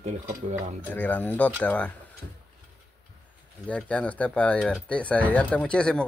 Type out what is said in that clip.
Telescopio grande. El grandote va. Ya que anda usted para divertir, se divierte muchísimo.